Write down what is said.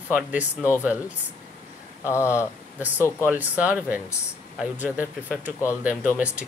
For these novels, the so-called servants, I would rather prefer to call them domestic.